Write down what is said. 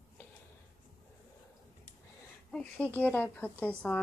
I figured I'd put this on.